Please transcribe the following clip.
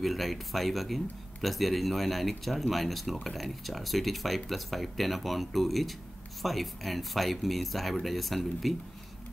Will write 5 again, plus there is no anionic charge minus no cationic charge. So it is 5 plus 5, 10 upon 2 is 5, and 5 means the hybridization will be